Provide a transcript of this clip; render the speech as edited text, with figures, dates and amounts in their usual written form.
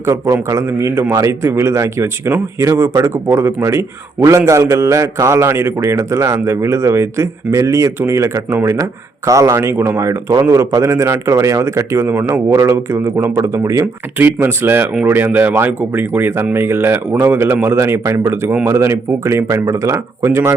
கற்பூரம் கலந்து மீண்டும் அரைத்து விழுதாக்கி வச்சுக்கணும். இரவு படுக்க போகிறதுக்கு முன்னாடி உள்ளங்கால்களில் காலாணி இருக்கக்கூடிய இடத்துல அந்த விழுதை வைத்து மெல்லிய துணியில் கட்டணும் அப்படின்னா காலாணி குணமாயிடும். தொடர்ந்து ஒரு 15 நாட்கள் வரையாவது கட்டி வந்தோம்னா ஓரளவுக்கு இது வந்து குணப்படுத்த முடியும். ட்ரீட்மெண்ட்ஸில் உங்களுடைய அந்த வாய் கொப்பளிக்கக்கூடிய தன்மைகளில் உணவுகளில் மருதாணியை பயன்படுத்திக்கோங்க. மருதாணி பூக்களையும் பயன்படுத்தலாம். கொஞ்சமாக.